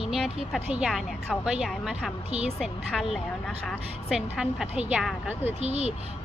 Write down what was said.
เนี่ยที่พัทยาเนี่ยเขาก็ย้ายมาทำที่เซ็นทรัลแล้วนะคะเซ็นทรัลพัทยาก็คือที่